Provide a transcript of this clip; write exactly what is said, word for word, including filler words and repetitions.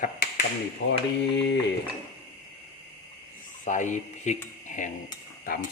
ครับตำนี้พอดี ใส่พริกแห้งตำ